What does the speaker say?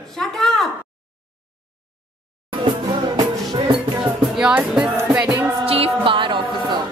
Shut up! You're this wedding's chief bar officer.